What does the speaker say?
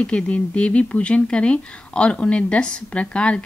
के दिन देवी पूजन करें और उन्हें 10 प्रकार।